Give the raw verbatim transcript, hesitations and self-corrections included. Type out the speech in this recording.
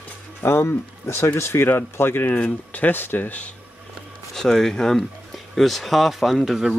Um, so I just figured I'd plug it in and test it. So um, it was half under the